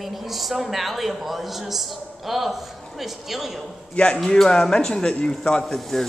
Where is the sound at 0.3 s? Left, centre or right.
Centre.